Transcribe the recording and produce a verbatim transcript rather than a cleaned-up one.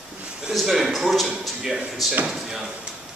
It is very important to get the consent of the animal.